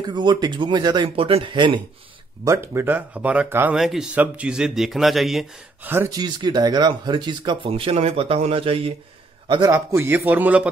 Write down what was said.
क्योंकि वो text book में ज्यादा इंपॉर्टेंट है नहीं। बट बेटा हमारा काम है कि सब चीजें देखना चाहिए, हर चीज की डायग्राम, हर चीज का फंक्शन हमें पता होना चाहिए। अगर आपको ये फॉर्मूला पता